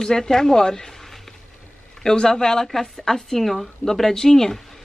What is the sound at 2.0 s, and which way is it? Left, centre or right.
Speech, left.